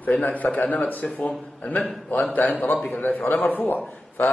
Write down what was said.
فكأنما تسفهم الملح وأنت عند ربك لا في علا مرفوع.